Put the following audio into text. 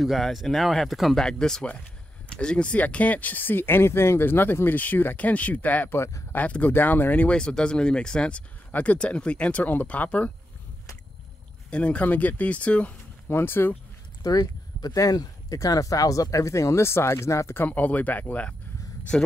You guys, and now I have to come back this way. As you can see, I can't see anything. There's nothing for me to shoot. I can shoot that, but I have to go down there anyway, so it doesn't really make sense. I could technically enter on the popper and then come and get these two. 1, 2, 3. But then it kind of fouls up everything on this side because now I have to come all the way back left. So